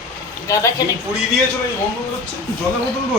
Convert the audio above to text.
গাদা খেলে। পুড়িয়ে দিয়েছিল, এই গন্ধ বেরোচ্ছে, জলের বোতল।